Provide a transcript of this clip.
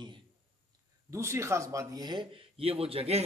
है। दूसरी खास बात यह है, ये वो जगह।